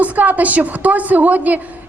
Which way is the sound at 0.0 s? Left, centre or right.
Right.